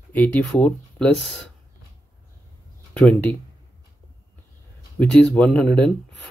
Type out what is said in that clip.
84 plus 20, which is 104.